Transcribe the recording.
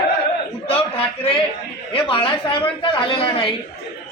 उद्धव ठाकरे हे बाळासाहेबांचा झालेला नाही.